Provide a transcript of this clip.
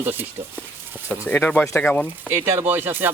শান্তশিষ্ট। আচ্ছা আচ্ছা, এটার বয়সটা কেমন? এটার বয়স আছে।